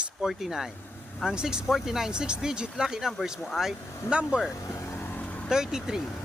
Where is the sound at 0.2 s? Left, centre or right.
Centre.